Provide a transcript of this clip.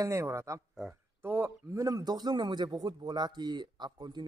नहीं हो रहा था। हाँ। तो मैंने दोस्त लोग ने मुझे बहुत बोला कि आप कंटिन्यू।